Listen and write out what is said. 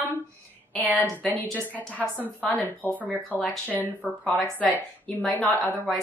And then you just get to have some fun and pull from your collection for products that you might not otherwise